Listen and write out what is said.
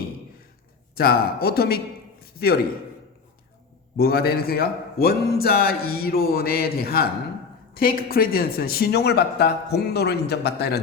자, atomic theory 뭐가 되는 거야? 원자 이론에 대한 take credit는 신용을 받다, 공로를 인정받다 이런.